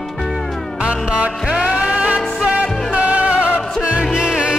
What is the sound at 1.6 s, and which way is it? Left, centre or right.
Music, right.